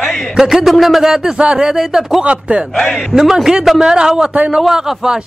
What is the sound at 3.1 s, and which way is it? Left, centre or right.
A man's voice, centre.